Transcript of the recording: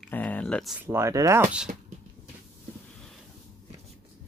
And let's slide it out.